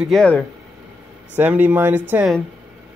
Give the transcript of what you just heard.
Together. 70 minus 10.